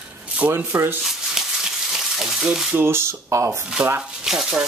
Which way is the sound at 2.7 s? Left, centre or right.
Right.